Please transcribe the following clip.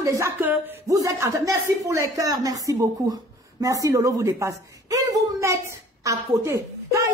Déjà que vous êtes en train. Merci pour les cœurs, merci beaucoup. Merci Lolo vous dépasse. Ils vous mettent à côté. Quand